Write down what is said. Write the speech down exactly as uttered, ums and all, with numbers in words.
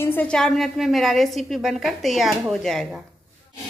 तीन से चार मिनट में मेरा रेसिपी बनकर तैयार हो जाएगा।